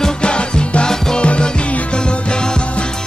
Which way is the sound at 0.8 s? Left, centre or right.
Centre.